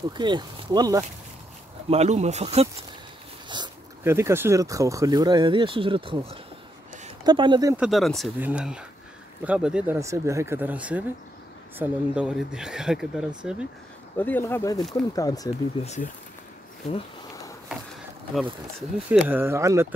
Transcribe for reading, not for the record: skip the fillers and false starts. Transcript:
OK والله معلومة فقط، هذيك شجرة خوخ اللي وراي، هذه شجرة خوخ. طبعا هذه نتاع دار نسابي، الغابة دي دار نسابي، هيك دار نسابي، سنة ندور يدي هكا دار نسابي. وهذه الغابة هذه الكل نتاع نسابي bien sûr. غابة نسابي فيها عندنا.